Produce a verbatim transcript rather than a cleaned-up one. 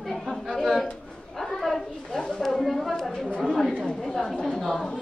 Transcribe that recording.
で、えー、後から聞いて、後から産んだのが先ほどの。